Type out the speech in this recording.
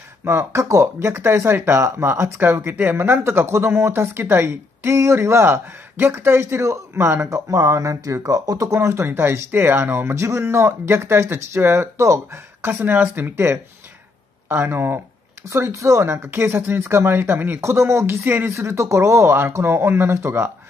まあ、過去虐待された、まあ、扱いを受けて、まあ、なんとか子供を助けたいっていうよりは、虐待してる、まあなんか、まあなんていうか、男の人に対して、まあ、自分の虐待した父親と重ね合わせてみて、そいつをなんか警察に捕まえるために子供を犠牲にするところを、この女の人が、